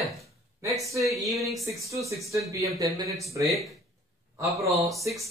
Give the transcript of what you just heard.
Next evening 6 to 6:10 PM 10 minutes break. அப்புறம் 6.